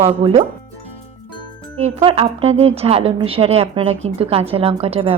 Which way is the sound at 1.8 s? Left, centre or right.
Right.